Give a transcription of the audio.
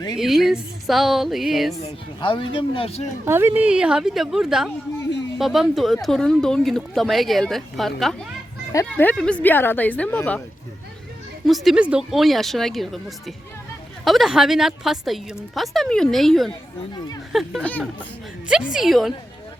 İyiyiz, sağ ol, iyiyiz. Havidim nasıl? Havi iyi, Havi de burada. Babam torunun doğum günü kutlamaya geldi parka. Hepimiz bir aradayız, değil mi baba? Evet. Musti'miz de 10 yaşına girdi Musti. Ha bu da Havinat pasta yiyor. Pasta mı yiyorsun, ne yiyorsun? Cips yiyorsun.